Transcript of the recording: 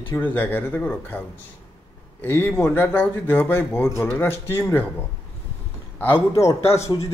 ଏଠି ଗୋଟେ ଜାଗାରେ ତାକୁ ରଖାହେଉଛି। ଏଇ ମଣ୍ଡାଟା ହେଉଛି ଦେହ ପାଇଁ ବହୁତ ଭଲ, ଏଇଟା ଷ୍ଟିମ୍ରେ ହେବ। ଆଉ ଗୋଟେ ଅଟା ସୁଜି।